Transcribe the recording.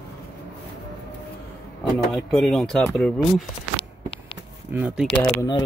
I know I put it on top of the roof, and I think I have another.